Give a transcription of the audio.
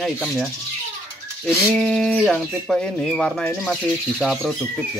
Hitam ya. Ini yang tipe ini, warna ini masih bisa produktif.